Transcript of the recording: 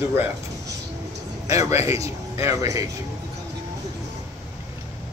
The ref. Everybody hates you. Everybody hates you.